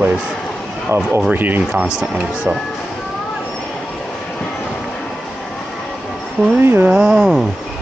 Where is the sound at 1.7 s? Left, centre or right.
Centre.